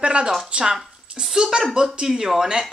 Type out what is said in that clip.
Per la doccia, super bottiglione.